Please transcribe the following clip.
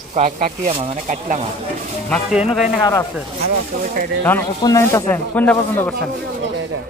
কাকিয়া মাছ মানে কাতলা মাছ। মাছ কি এনে খাই না আরো আছে? আরো আছে ওই সাইডে। এখন কোনটা নিতেছেন, কোনটা পছন্দ করছেন? এটা।